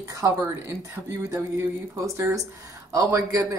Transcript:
Covered in WWE posters. Oh my goodness.